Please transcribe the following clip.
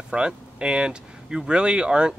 Front, and you really aren't